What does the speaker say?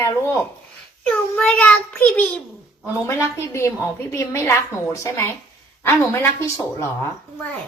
ลูก หนูไม่รักพี่บีม อ๋อหนูไม่รักพี่บีมอ๋อพี่บีมไม่รักหนูใช่ไหมอ้าวหนูไม่รักพี่โฉเหรอ ไม่